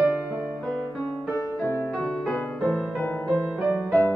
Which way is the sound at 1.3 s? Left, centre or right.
Left.